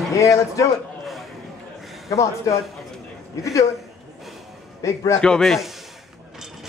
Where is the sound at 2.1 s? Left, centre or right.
Left.